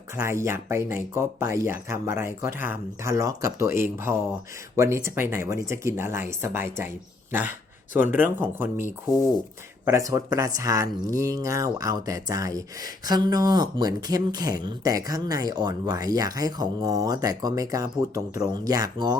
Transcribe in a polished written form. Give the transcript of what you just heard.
ใครอยากไปไหนก็ไปอยากทำอะไรก็ทำทะเลาะกับตัวเองพอ วันนี้จะไปไหนวันนี้จะกินอะไรสบายใจนะ ส่วนเรื่องของคนมีคู่ ประชดประชัน งี่เง่าเอาแต่ใจ ข้างนอกเหมือนเข้มแข็ง แต่ข้างในอ่อนไหวอยากให้เขาง้อ แต่ก็ไม่กล้าพูดตรงๆ อยากง้อ